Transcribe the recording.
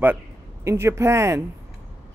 But in Japan,